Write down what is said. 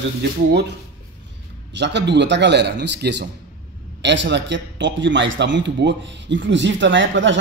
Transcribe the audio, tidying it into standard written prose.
De um dia pro outro. Jaca dura, tá, galera? Não esqueçam. Essa daqui é top demais, tá muito boa. Inclusive tá na época da jaca.